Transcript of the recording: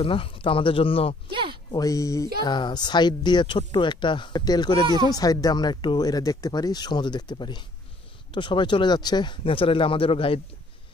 না তো আমাদের জন্য ওই সাইড দিয়ে ছোট্ট একটা টেল করে দিয়েছেন, সাইড দিয়ে আমরা একটু এটা দেখতে পারি, সমুদ্র দেখতে পারি। তো সবাই চলে যাচ্ছে, ন্যাচারালি আমাদেরও গাইড।